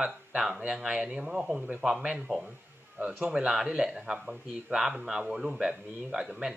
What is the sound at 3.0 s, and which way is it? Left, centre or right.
Speech, right.